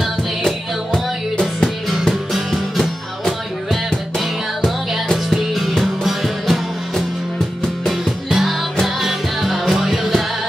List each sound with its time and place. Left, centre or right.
2.5 s music: centre
5.3 s music: centre